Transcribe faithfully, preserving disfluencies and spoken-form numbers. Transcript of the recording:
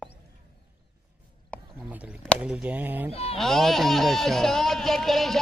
मोहम्मद अली। अगली गेंद, बहुत ही उम्दा शॉट। चेक करें।